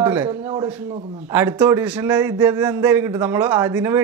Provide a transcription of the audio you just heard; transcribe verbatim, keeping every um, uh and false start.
കിട്ടില്ലേ? ഓഡിഷൻ നോക്കുന്നുണ്ട്. അടുത്ത ഓഡീഷനിൽ ഇദ്ദേഹത്തിന് എന്തായാലും കിട്ടും. നമ്മൾ അതിന്.